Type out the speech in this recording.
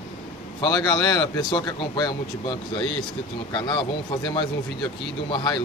Fala galera, pessoal que acompanha Multibancos aí, inscrito no canal, vamos fazer mais um vídeo aqui de uma.